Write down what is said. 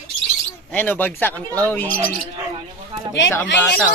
Ayun o, bagsak ang Chloe. Bagsak ang bata.